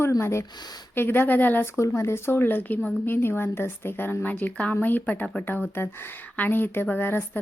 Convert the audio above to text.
स्कूलमध्ये. एकदा का त्याला स्कूलमध्ये सोडलं की मग मी निवांत असते, कारण माझी कामही पटापटा होतात. आणि इथे बघा, रस्ता.